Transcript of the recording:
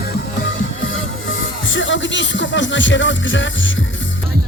Przy ognisku można się rozgrzać.